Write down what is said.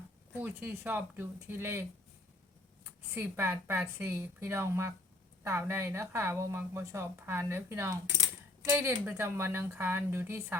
คู่ที่ชอบอยู่ที่เลข 4884 พี่น้องมักตามได้นะคะบ่มักบ่ชอบผ่านเด้อพี่น้อง เลขเด่นประจำวันอังคารอยู่ที่